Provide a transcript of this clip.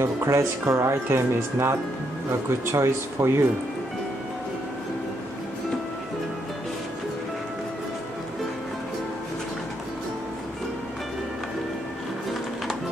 Of classical item is not a good choice for you.